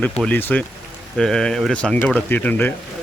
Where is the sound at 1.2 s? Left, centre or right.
Centre.